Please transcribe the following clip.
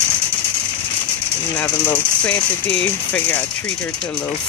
Another little set today. Figure I'd treat her to a little